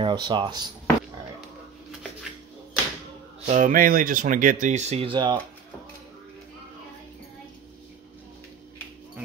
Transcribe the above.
Sauce. All right. So mainly just want to get these seeds out.